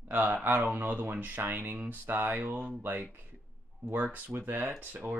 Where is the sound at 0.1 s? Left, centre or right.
Right.